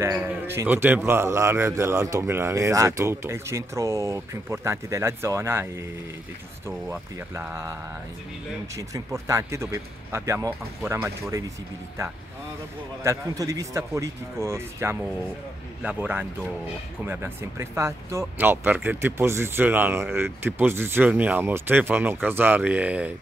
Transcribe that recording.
centro contempla l'area dell'Alto Milanese, tutto. esatto, È il centro più importante della zona ed è giusto aprirla in un centro importante dove abbiamo ancora maggiore visibilità. Dal punto di vista politico stiamo lavorando come abbiamo sempre fatto. No, perché ti posizioniamo Stefano Casari e